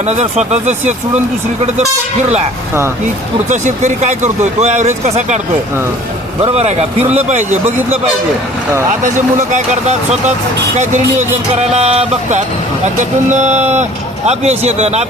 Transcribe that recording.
त्यांना जर स्वतःचं शेत सोडून दुसरीकडे जर फिरला की पुढचा शेतकरी काय करतोय, तो ॲव्हरेज कसा काढतोय, बरोबर आहे का? फिरलं पाहिजे, बघितलं पाहिजे. आताचे मुलं काय करतात, स्वतःच काहीतरी नियोजन करायला बघतात आणि त्यातून अपयश येतं आणि.